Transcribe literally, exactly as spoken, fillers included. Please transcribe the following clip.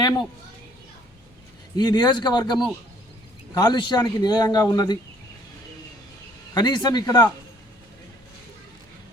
మేము ఈ నియోజకవర్గము కాలుష్యానికి నిలయంగా ఉన్నది. కనీసం ఇక్కడ.